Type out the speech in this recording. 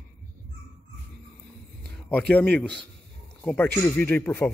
Ok, amigos? Compartilhe o vídeo aí, por favor.